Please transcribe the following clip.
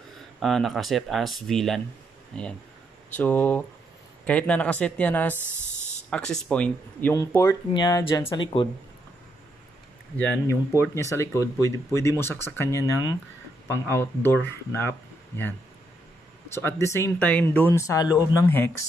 Nakaset as VLAN. Ayan. So, kahit na nakaset yan as access point, yung port niya dyan sa likod, dyan, yung port niya sa likod, pwede mo saksakan niya ng pang outdoor na app. Yan. So, at the same time, doon sa loob ng hex,